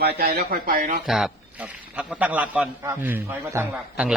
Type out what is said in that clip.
บายใจแล้วค่อยไปเนาะ ครับ ครับพักมาตั้งหลักก่อน ครับ อืม ค่อยมาตั้งหลัก ตั้ง